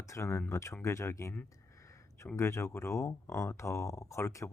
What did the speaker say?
겉으로는 뭐 종교적으로 더 거룩해.